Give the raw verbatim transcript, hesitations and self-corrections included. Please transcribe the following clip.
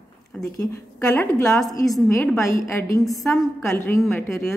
देखिए, coloured glass is made by adding some colouring material.